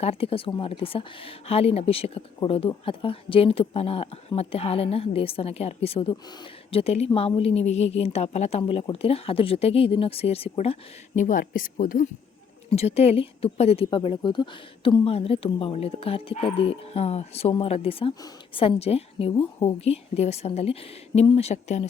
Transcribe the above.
ಕಾರ್ತಿಕ ಸೋಮವಾರ ದಿವಸ ಹಾಲಿನ ಅಭಿಷೇಕಕ್ಕೆ ಕೊಡೋದು ಅಥವಾ ಜೇನುತುಪ್ಪನ ಮತ್ತು ಹಾಲನ್ನು ದೇವಸ್ಥಾನಕ್ಕೆ ಅರ್ಪಿಸೋದು. ಜೊತೆಯಲ್ಲಿ ಮಾಮೂಲಿ ನೀವು ಹೇಗೆ ಅಂತ ಫಲತಾಂಬೂಲ ಕೊಡ್ತೀರಾ, ಅದ್ರ ಜೊತೆಗೆ ಇದನ್ನು ಸೇರಿಸಿ ಕೂಡ ನೀವು ಅರ್ಪಿಸ್ಬೋದು. ಜೊತೆಯಲ್ಲಿ ತುಪ್ಪದ ದೀಪ ಬೆಳಗೋದು ತುಂಬ ಅಂದರೆ ತುಂಬ ಒಳ್ಳೆಯದು. ಕಾರ್ತಿಕ ಸೋಮವಾರದ ದಿವಸ ಸಂಜೆ ನೀವು ಹೋಗಿ ದೇವಸ್ಥಾನದಲ್ಲಿ ನಿಮ್ಮ ಶಕ್ತಿಯನುಸಾರ.